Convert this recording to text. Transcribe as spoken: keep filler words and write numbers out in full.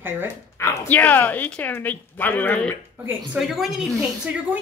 Pirate. Ow. Yeah, you can make Why would I have Okay, so you're going to need paint. So you're going.